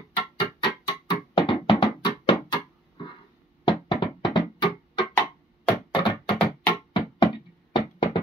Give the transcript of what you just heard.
(no speech)